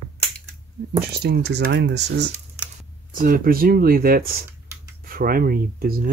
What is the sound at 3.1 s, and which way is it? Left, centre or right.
Speech, right.